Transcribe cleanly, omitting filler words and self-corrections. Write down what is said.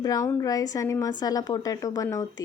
Brown rice आणि मसाला potato बनवते.